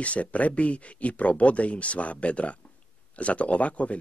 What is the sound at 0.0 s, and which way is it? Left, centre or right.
Speech, left.